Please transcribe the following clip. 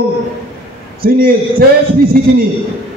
Chini je sri sitini.